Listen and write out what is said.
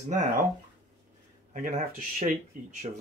Now I'm going to have to shape each of